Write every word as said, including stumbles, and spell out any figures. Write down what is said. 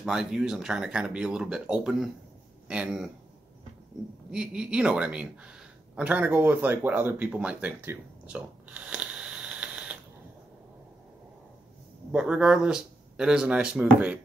My views. I'm trying to kind of be a little bit open and y- you know what I mean. I'm trying to go with like what other people might think too. So, but regardless, it is a nice smooth vape.